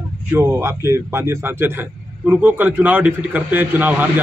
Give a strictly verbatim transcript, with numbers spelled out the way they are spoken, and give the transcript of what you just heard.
जो आपके माननीय सांसद हैं, उनको कल चुनाव डिफीट करते हैं, चुनाव हार जाते।